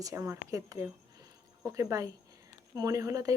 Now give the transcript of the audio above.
আমার ক্ষেত্রেও। ওকে, বাই। মনে হলো তাই।